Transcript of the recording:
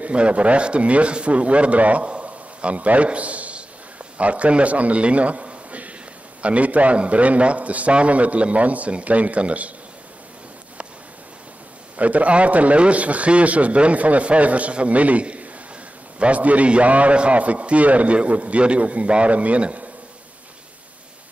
My opregte meegevoel oordra aan Babes, haar kinders Annelina, Anita en Brenda, tesame met hulle mans en kleinkinders. Uiteraard 'n leiersfiguur soos Ben van der Vyver se familie was deur die jare geaffekteer deur die openbare mening.